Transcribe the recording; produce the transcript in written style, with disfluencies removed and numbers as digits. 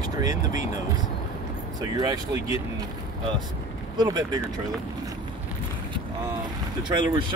Extra in the VNose, so you're actually getting a little bit bigger trailer. The trailer we're